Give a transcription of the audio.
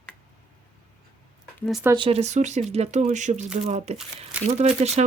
Нестача ресурсів для того, щоб збивати. Ну, давайте ще.